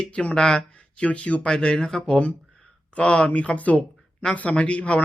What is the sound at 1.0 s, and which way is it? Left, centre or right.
Speech, left.